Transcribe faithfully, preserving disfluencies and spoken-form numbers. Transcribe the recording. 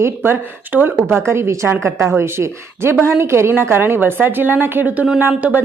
Gate પર stall ઊભા કરી વેચાણ કરતા હોય છે, જે બહારની કેરીના કારણે વલસાડ જિલ્લાના ખેડૂતોનું નામ તો.